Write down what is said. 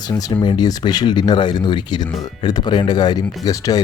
റെസിഡൻസിനും വേണ്ടി special dinner ആയിരുന്നു ഒരുക്കിയിരുന്നത്. എടുത്തു പറയേണ്ട കാര്യം, ഗസ്റ്റായി.